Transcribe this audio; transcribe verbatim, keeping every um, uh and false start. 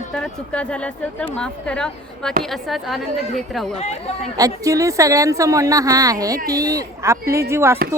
बोलताना चुका झाल्या असेल तर माफ करा. बाकी असाच आनंद घेत राहू आपण. Thank you. Actually सगळ्यांचं म्हणणं हा आहे की आपली जी वास्तू.